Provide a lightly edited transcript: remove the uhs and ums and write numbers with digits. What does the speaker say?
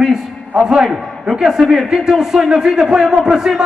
Isso, Aveiro, eu quero saber, quem tem um sonho na vida, põe a mão para cima.